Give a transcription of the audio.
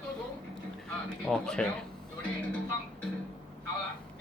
โอเค